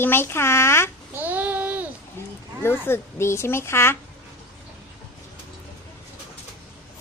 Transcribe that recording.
ไหมคะ ดี รู้สึกดีใช่ไหมคะ